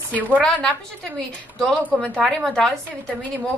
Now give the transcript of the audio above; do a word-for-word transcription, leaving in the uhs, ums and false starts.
Sigurna. Napišite mi dole u komentarima da li se vitamini mogu